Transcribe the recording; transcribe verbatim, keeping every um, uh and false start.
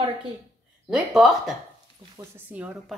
Aqui. Não importa. Se eu fosse a senhora, eu